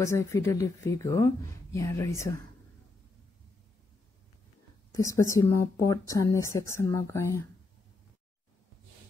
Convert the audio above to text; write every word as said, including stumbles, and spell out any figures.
चाहिँ fiddle fig हो, यहाँ रहेछ। त्यसपछि म पट छान्ने सेक्सनमा गएँ।